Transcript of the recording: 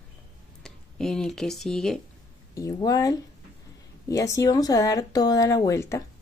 En el que sigue igual. Y así vamos a dar toda la vuelta.